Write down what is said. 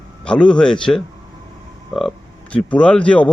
ভালোই হয়েছে। ত্রিপুরার যে অবস্থা।